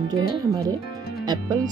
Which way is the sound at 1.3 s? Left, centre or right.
Centre.